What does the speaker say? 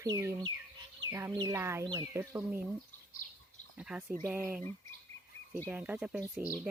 ครีม นะคะมีลายเหมือนเปปเปอร์มินต์ นะคะ สีแดง สีแดงก็จะเป็นสี